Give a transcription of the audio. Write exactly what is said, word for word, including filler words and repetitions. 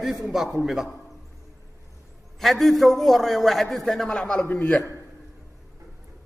Xadiid unbaa kulmida. Xadiidka ugu horeeya waa xadiidka inama alacmaalu binniyaat.